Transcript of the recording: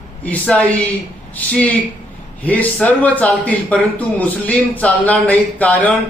ईसाई, शीख हे सर्व चालतील, परंतु मुस्लिम चालणार नाहीत, कारण.